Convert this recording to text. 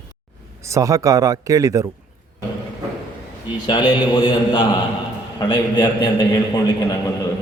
ಸಹಕಾರ ಕೇಳಿದರು. ಈ ಶಾಲೆಯಲ್ಲಿ ಓದಿದಂತಹ ಹಳೆ ವಿದ್ಯಾರ್ಥಿ ಅಂತ ಹೇಳ್ಕೊಳ್ಳಿಕ್ಕೆ ನಂಗೊಂದು.